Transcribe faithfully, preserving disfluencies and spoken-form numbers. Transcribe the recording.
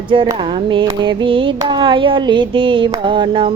રામે વિદાય લીધી વન.